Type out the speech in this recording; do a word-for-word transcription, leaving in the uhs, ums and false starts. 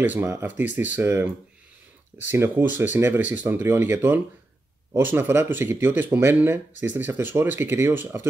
Αυτής της ε, συνεχούς συνέβρεσης των τριών ηγετών όσον αφορά τους Αιγυπτιώτες που μένουν στις τρεις αυτές χώρες και κυρίως αυτούς.